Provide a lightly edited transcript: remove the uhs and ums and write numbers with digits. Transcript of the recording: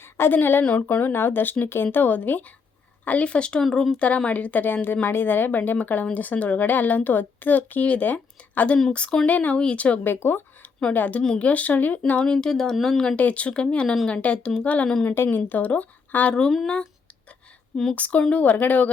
ಅದನ್ನೆಲ್ಲ ನೋಡಿಕೊಂಡು ನಾವು ದರ್ಶನಕ್ಕೆ ಅಂತ ಹೋದ್ವಿ. ಅಲ್ಲಿ ಫಸ್ಟ್ ಒಂದು ರೂಮ್ ಥರ ಮಾಡಿರ್ತಾರೆ, ಅಂದರೆ ಮಾಡಿದ್ದಾರೆ ಬಂಡೆ ಮಕ್ಕಳ ಒಂದು ದೇವಸ್ಥಾನದ ಒಳಗಡೆ. ಅಲ್ಲಂತೂ 10 ಕ್ಯೂ ಇದೆ. ಅದನ್ನು ಮುಗಿಸ್ಕೊಂಡೇ ನಾವು ಈಚೆ ಹೋಗಬೇಕು. ನೋಡಿ, ಅದು ಮುಗಿಯೋಷ್ಟರಲ್ಲಿ ನಾವು ನಿಂತಿದ್ದು 11 ಗಂಟೆ, ಹೆಚ್ಚು ಕಮ್ಮಿ 11 ಗಂಟೆ, 10:45 11 ಗಂಟೆಗೆ ನಿಂತವರು. ಆ ರೂಮ್ನ ಮುಗಿಸ್ಕೊಂಡು ಹೊರಗಡೆ ಹೋಗೋ.